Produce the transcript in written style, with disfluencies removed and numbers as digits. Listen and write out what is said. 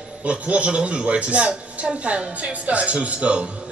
Well, a quarter of a hundredweight is... No, 10 pounds. 2 stone. It's 2 stone.